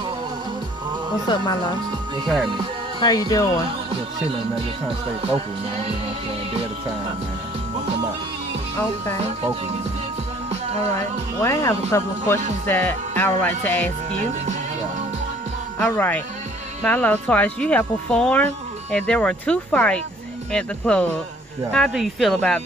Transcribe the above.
What's up, my love? What's happening? How you doing? Just chilling, man. Just trying to stay focused, man. You know what I'm saying? Day at a time, man. You know what I'm talking about? Okay. Focus, man. All right. Well, I have a couple of questions that I would like to ask you. Yeah. All right. Mylo Twice, you have performed, and there were two fights at the club. Yeah. How do you feel about